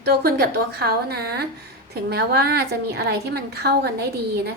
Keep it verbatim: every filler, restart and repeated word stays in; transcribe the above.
ตัวคุณกับตัวเขานะ ถึงแม้ว่าจะมีอะไรที่มันเข้ากันได้ดีนะ